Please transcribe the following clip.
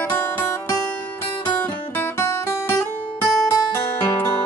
(no speech)